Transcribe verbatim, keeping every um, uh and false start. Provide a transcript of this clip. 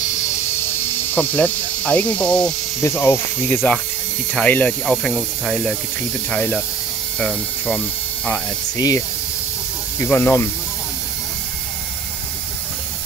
Komplett Eigenbau, bis auf, wie gesagt, die Teile, die Aufhängungsteile, Getriebeteile, ähm, vom A R C übernommen.